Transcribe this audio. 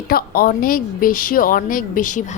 এটা অনেক বেশি অনেক বেশি।